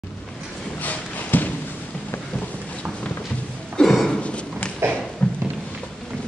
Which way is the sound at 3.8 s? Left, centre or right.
Left.